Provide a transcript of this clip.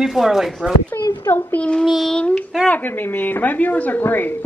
People are brilliant. Please don't be mean. They're not going to be mean. My viewers are great.